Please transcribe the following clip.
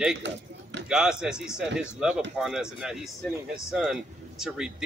Jacob. God says he set his love upon us and that he's sending his son to redeem.